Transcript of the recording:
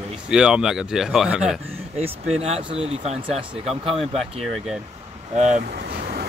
Yeah, I'm that good. Yeah, I am. Yeah. It's been absolutely fantastic. I'm coming back here again.